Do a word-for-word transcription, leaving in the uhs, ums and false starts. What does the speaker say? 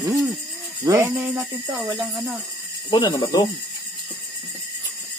Mm. Kaya na natin to, walang ano. Ako na na ba to?